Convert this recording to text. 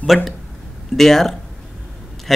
But they are.